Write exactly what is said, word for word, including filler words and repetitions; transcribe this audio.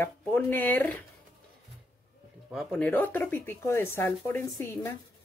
A poner, les voy a poner otro pitico de sal por encima.